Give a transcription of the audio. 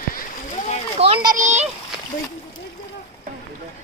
कौन डरी है?